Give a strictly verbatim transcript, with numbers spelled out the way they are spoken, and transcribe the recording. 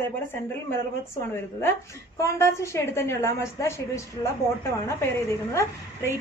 അതേപോലെ central mirror വർക്ക്സുമാണ് വരുന്നത്. Contrast shade തന്നെയുള്ള മജ്ദ ഷെയ്ഡ് വെച്ചിട്ടുള്ള ബോട്ടമാണ് പെയർ ചെയ്തേക്കുന്നത്. റേറ്റ്.